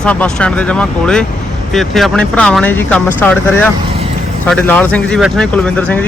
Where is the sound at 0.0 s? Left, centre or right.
Centre.